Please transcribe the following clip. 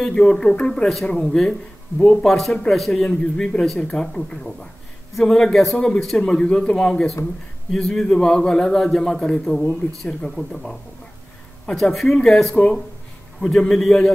जो total pressure होंगे वो पार्शियल प्रेशर यानी जुज़वी प्रेशर का टोटल होगा। इसका मतलब गैसों का मिक्सचर मौजूद हो तो वहाँ गैसों में जुज़वी दबाव को अलहदा जमा करें तो वो मिक्सचर का कुल दबाव होगा। अच्छा, फ्यूल गैस को हुजम में लिया जा।